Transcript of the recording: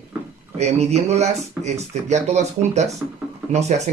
Midiéndolas ya todas juntas, no se hacen.